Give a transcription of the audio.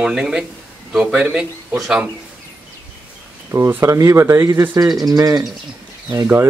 Morning में, दोपहर में और शाम को। तो सर हम ये बताइए कि जैसे इनमें गायों।